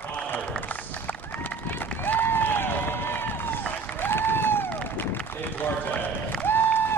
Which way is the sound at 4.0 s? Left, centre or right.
Left.